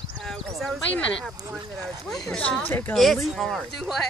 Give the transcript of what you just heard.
Wait a minute. She take a leak. It's hard. Do what?